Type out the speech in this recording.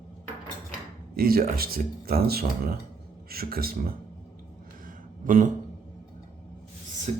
İyice açtıktan sonra şu kısmı bunu sık.